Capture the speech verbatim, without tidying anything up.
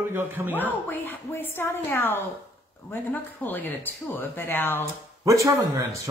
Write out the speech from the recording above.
What do we got coming up? Well, we, we're starting our, we're not calling it a tour, but our... We're traveling around Australia.